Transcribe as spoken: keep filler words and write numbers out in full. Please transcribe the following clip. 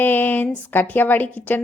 Friends, Kathiawadi kitchen.